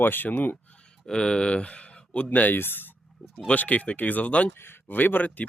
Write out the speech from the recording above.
Важче. Ну, одне із важких таких завдань — вибрати.